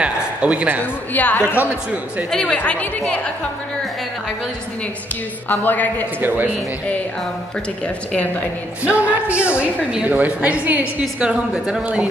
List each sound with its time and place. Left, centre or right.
0.0 s a sound: centre
1.1 s a man's voice: left
1.6 s a man's voice: centre
2.3 s a woman's voice: centre
5.5 s a man's voice: left
6.2 s a man's voice: right
7.8 s a woman's voice: centre
8.8 s a woman's voice: centre